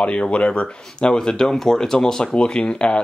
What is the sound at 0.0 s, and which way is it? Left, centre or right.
Speech, left.